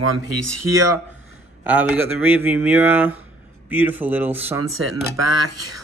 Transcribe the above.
One piece here. We got the rear view mirror, beautiful little sunset in the back.